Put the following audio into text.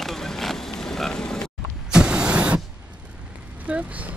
Ups.